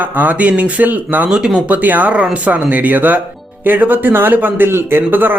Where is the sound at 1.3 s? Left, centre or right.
Centre.